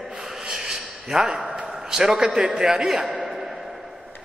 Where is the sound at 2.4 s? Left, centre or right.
Centre.